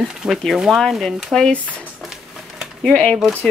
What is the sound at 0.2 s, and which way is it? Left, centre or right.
Speech, centre.